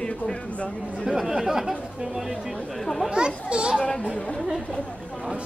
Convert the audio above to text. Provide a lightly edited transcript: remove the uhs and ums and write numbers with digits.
言ってるんだ。